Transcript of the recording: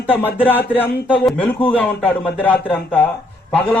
మధ్యరాత్రి అంతా మెలకుగా ఉంటాడు. మధ్యరాత్రి అంతా పగల.